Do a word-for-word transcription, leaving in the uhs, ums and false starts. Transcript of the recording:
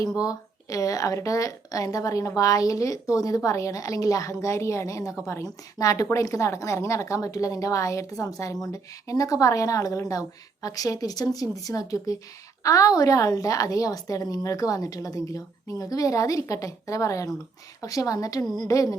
പറയുമ്പോൾ അവരുടെ എന്താ പറയുക, വായിൽ തോന്നിയത് പറയാണ്, അല്ലെങ്കിൽ അഹങ്കാരിയാണ് എന്നൊക്കെ പറയും. നാട്ടിൽ കൂടെ എനിക്ക് നട ഇറങ്ങി നടക്കാൻ പറ്റില്ല നിന്റെ വായെടുത്ത സംസാരം കൊണ്ട് എന്നൊക്കെ പറയാൻ ആളുകളുണ്ടാവും. പക്ഷേ തിരിച്ചൊന്ന് ചിന്തിച്ച് നോക്കി നോക്ക്, ആ ഒരാളുടെ അതേ അവസ്ഥയാണ് നിങ്ങൾക്ക് വന്നിട്ടുള്ളതെങ്കിലോ? നിങ്ങൾക്ക് വരാതിരിക്കട്ടെ, അത്രേ പറയാനുള്ളൂ. പക്ഷേ വന്നിട്ടുണ്ട്.